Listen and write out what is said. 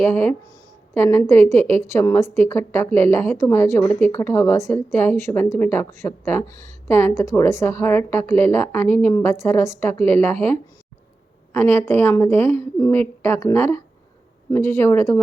आहे. त्यानंतर इथे 1 चम्मच तिखट टाकलेलं आहे. तुम्हाला जेवढं तिखट हवं असेल त्या हिशोबाने तुम्ही टाकू शकता. त्यानंतर थोडंसं हळद टाकलेलं आणि निंबाचा रस टाकलेला आहे. आणि आता यामध्ये मीठ टाकणार, म्हणजे जेवढं तुम्हाला.